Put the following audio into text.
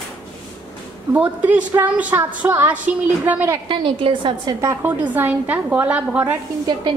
32 গ্রাম 780 মিলিগ্রামের একটা নেকলেস আছে। দেখো ডিজাইনটা, গলা ভরাট কিন্তু একটা।